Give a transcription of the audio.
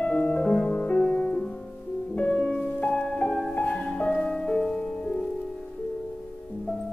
(no speech)